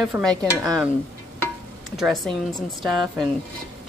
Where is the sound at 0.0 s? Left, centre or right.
Centre.